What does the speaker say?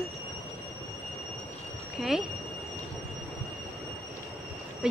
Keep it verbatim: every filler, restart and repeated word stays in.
Okay.